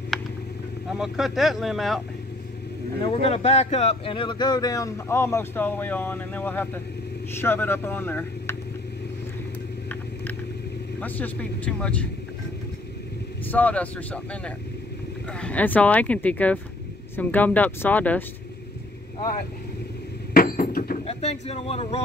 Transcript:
I'm gonna cut that limb out, and then we're gonna back up, and it'll go down almost all the way on, and then we'll have to shove it up on there. Must just be too much sawdust or something in there. That's all I can think of. Some gummed up sawdust. All right. That thing's gonna want to roll.